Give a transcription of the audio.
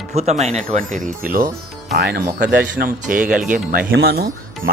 అద్భుతమైనటువంటి రీతిలో ఆయన ముఖదర్శనం చేయగలిగే మహిమను.